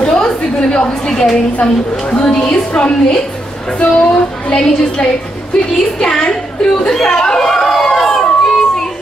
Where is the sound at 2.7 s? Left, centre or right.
Left.